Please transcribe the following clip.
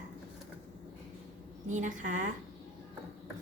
นี่นะคะ